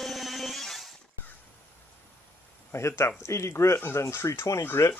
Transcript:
I hit that with 80 grit and then 320 grit.